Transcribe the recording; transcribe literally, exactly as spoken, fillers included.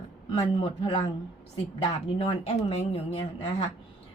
มันหมดพลังสิบดาบนี่นอนแอ้งแมงอยู่เงี้ยนะคะ